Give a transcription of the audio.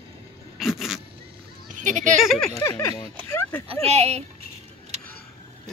Just sit back and watch. Okay.